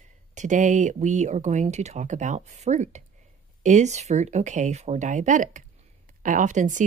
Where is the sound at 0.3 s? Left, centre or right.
Right.